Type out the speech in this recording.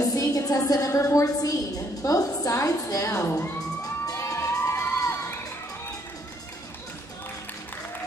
See contestant number 14, Both Sides Now.